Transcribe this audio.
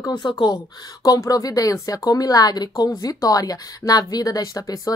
Com socorro, com providência, com milagre, com vitória na vida desta pessoa.